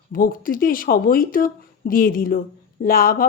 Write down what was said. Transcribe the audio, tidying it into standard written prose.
ভক্তিতে সবই তো দিয়ে দিল, লাভ।